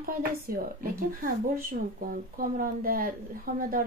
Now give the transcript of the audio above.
Qoidasi yo'q, lekin ha, bo'lishi mumkin. Komronda homilador.